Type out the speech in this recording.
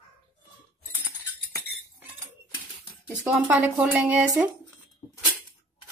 इसको हम पहले खोल लेंगे ऐसे।